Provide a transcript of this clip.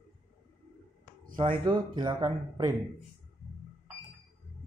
Setelah itu dilakukan print.